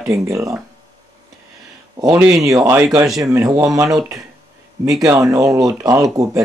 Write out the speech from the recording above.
Raftingilla. Olin jo aikaisemmin huomannut, mikä on ollut.